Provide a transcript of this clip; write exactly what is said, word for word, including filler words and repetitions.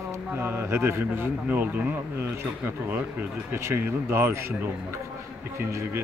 E, hedefimizin ne olduğunu e, çok net olarak belirttik. Geçen yılın daha üstünde olmak. İkinci lige.